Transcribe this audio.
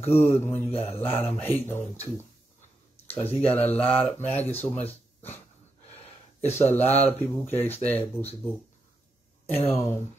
Good when you got a lot of them hating on him too. Cause he got a lot of, man, I get so much, it's a lot of people who can't stand Boosie Boo. And